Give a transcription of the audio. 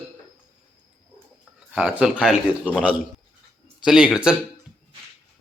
हा चल, खायला देतो तुम्हाला अजून. चल इकडे चल.